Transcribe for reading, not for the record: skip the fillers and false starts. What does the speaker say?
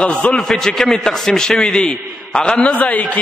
زلف چې کمی تقسیم شوی دی هغه نه ځای.